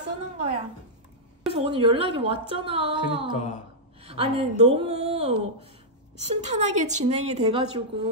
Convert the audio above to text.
쏘는 거야. 그래서 오늘 연락이 왔잖아. 그니까. 아니, 너무 순탄하게 진행이 돼가지고.